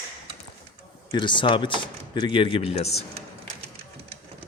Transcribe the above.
Biri sabit, biri gergi bilyası.